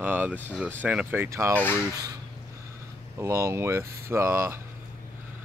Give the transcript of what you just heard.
This is a Santa Fe tile roof along with